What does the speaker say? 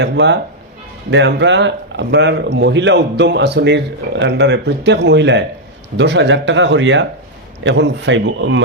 দেখবা যে আমরা আপনার মহিলা উদ্যম আঁচনির আন্ডারে প্রত্যেক মহিলায় 10,000 টাকা করিয়া এখন পাইব।